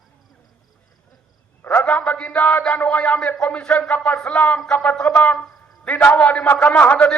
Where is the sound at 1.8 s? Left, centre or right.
Centre.